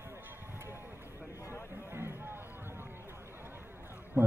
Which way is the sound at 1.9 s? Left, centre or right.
Right.